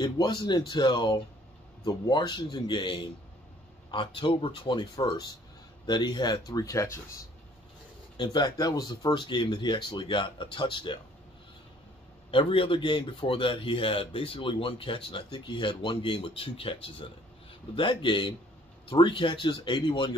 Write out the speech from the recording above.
It wasn't until the Washington game, October 21st, that he had 3 catches. In fact, that was the first game that he actually got a touchdown. Every other game before that, he had basically 1 catch, and I think he had one game with 2 catches in it. But that game, 3 catches, 81